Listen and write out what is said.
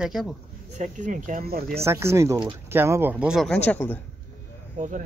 Aka bu? 8000 kami bor deyapti. 8000 dollar. Kami bor. Bozor qancha qildi? Bozor.